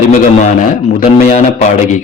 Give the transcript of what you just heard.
அறிமுகமான முதன்மையான பாடகிகள்.